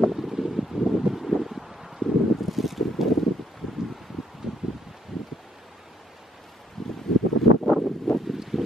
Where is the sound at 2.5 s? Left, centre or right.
Centre.